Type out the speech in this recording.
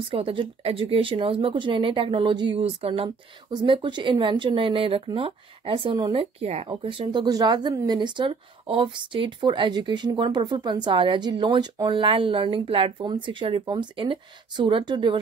क्या होता है, जो एजुकेशन है उसमें कुछ नई नई टेक्नोलॉजी यूज करना, उसमें कुछ इन्वेंशन नए नए रखना, ऐसे उन्होंने किया है। ओके स्टूडेंट, तो Gujarat minister of state for education कौन? Praful Pansheriya ji. Launch online learning platform Shiksha reforms in Surat to.